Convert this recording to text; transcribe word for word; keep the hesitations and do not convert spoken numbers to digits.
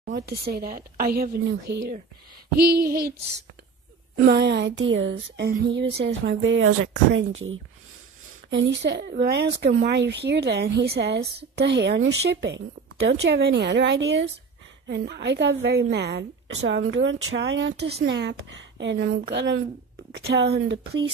I want to say that I have a new hater. He hates my ideas, and he even says my videos are cringy. And he said, when I ask him why you hear that, and he says, to hate on your shipping. Don't you have any other ideas? And I got very mad, so I'm gonna try not to snap, and I'm gonna tell him to please.